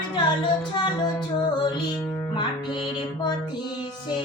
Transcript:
জল ছল ছলি, মাঠের পথে সে।